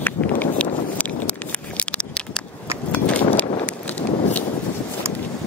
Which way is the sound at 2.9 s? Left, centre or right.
Centre.